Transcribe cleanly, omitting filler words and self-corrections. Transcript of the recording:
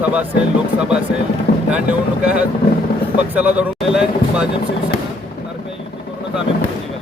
सभा असेल, लोकसभा असेल, ह्या निवडणुका ह्या पक्षाला धरून गेल्या आहे. भाजप, शिवसेना, RPI युती करूनच आम्ही पुढे निघालो.